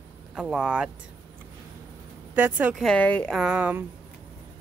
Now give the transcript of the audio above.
A lot. That's okay.